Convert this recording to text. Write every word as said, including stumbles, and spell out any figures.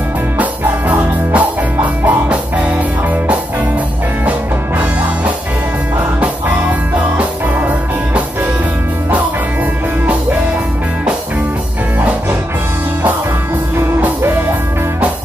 They're running from the back.